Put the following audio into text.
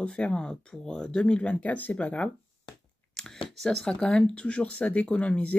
Refaire pour 2024, c'est pas grave. Ça sera quand même toujours ça d'économiser.